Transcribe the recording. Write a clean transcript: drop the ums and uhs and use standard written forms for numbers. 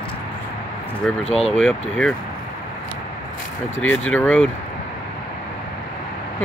The river's all the way up to here, right to the edge of the road.